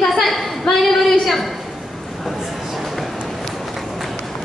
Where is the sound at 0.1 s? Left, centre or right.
Centre.